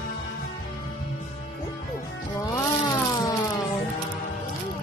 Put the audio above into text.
Wow.